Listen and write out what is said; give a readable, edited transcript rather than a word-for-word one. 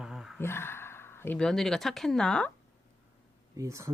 야, 이 며느리가 착했나? 이.